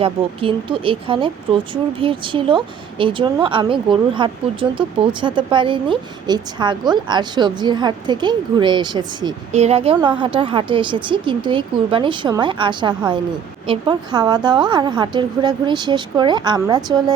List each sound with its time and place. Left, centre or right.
0.0 s speech: centre